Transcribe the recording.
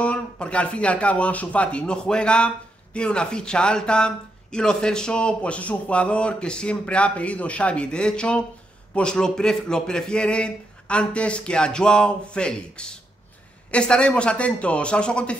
Porque al fin y al cabo Ansu Fati no juega, tiene una ficha alta y Lo Celso pues es un jugador que siempre ha pedido Xavi. De hecho, pues lo prefiere antes que a Joao Félix. Estaremos atentos a los acontecimientos.